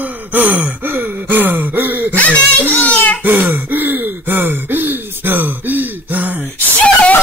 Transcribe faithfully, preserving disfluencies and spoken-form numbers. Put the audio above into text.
I'm out of here. Shut up!